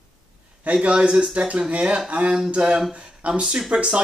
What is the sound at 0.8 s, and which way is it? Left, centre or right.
Speech, right.